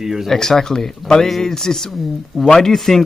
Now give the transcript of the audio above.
Years old. Exactly. But it's why do you think?